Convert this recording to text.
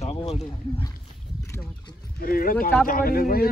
చేప పడింది.